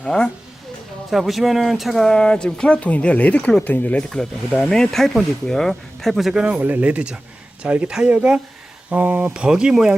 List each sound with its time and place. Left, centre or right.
1.1 s speech: centre; by 4.0 s left
4.1 s speech: centre
6.4 s speech: right
9.3 s speech: centre